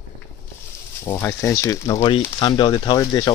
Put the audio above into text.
大橋選手、残り3秒で倒れるでしょう。